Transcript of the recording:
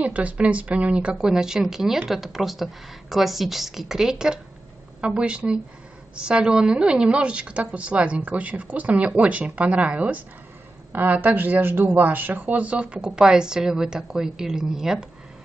То есть, в принципе, у него никакой начинки нету. Это просто классический крекер обычный, соленый. Ну и немножечко так вот сладенько. Очень вкусно. Мне очень понравилось. Также я жду ваших отзывов, покупаете ли вы такой или нет.